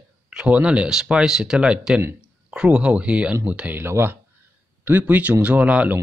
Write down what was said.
Thlawhna leh spy satellite ten crew ho hi an hmu thei lo a. Tuipui chung zawla lawng.